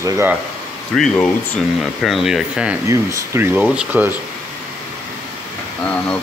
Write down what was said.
I got 3 loads, and apparently I can't use 3 loads because I don't know.